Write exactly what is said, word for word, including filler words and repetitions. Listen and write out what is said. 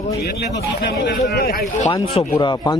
પાંચસો પૂરા. પાંચ.